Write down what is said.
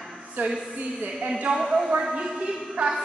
So he sees it. And don't reward, you keep pressing.